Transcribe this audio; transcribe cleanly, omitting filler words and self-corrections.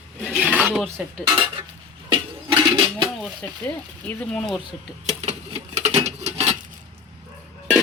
இது ஒரு செட்டு, இது மூணு ஒரு செட்டு, இது மூணு ஒரு செட்டு.